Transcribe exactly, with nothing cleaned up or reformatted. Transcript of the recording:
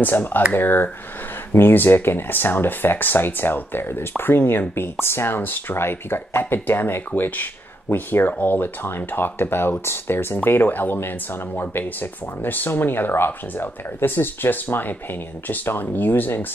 Of other music and sound effects sites out there. There's Premium Beat, Soundstripe, you got Epidemic, which we hear all the time talked about. There's Envato Elements on a more basic form. There's so many other options out there. This is just my opinion, just on using